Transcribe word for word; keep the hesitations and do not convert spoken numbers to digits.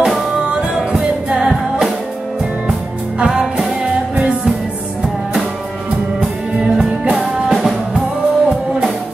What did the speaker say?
Wanna quit now. I can't resist now. You really got a hold.